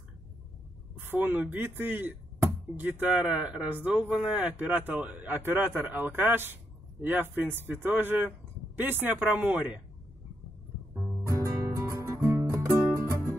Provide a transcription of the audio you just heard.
Фон убитый, гитара раздолбанная, оператор алкаш, я, в принципе, тоже. Песня про море.